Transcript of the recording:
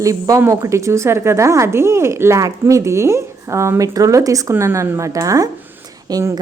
Lip balm ఒకటి చూసారు కదా, అది లాక్మీది, మెట్రోలో తీసుకున్నాను అనమాట. ఇంకా.